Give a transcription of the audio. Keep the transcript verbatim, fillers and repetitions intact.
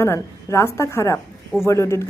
জানান, রাস্তা খারাপ, ওভারলোডেড।